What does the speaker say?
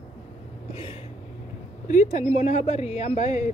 Rita ni mwanahabari ambaye